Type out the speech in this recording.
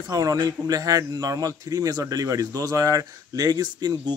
Found Anil Kumble had normal three major deliveries. Those are leg spin,